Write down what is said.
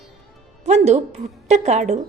ಒಂದು ಪುಟ್ಟ ಕಾಡು.